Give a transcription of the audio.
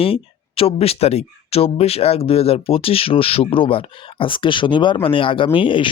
24 তারিখ, 24/1/2025 রোজ শুক্রবার। আজকে শনিবার, মানে আগামী এই।